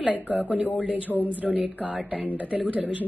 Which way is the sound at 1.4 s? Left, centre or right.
Right.